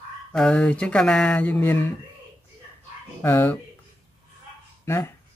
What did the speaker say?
អញ្ចឹងកាលណាយើងមានណា។